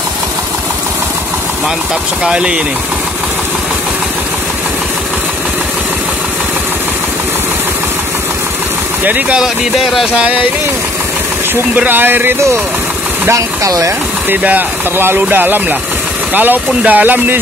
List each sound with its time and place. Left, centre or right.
2.2 s speech: centre
9.0 s speech: right
9.4 s speech: centre
11.7 s speech: right
13.3 s speech: right
14.3 s speech: right